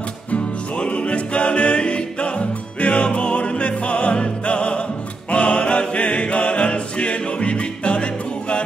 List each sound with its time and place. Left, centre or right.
0.3 s music: left